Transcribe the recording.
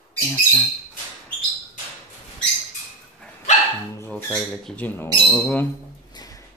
Vamos voltar ele aqui de novo.